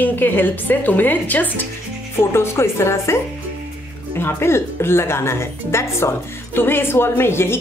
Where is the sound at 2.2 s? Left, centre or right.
Left.